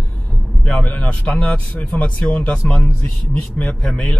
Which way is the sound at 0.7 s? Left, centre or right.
Left.